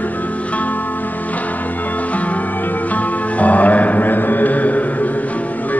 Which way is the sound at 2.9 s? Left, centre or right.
Left.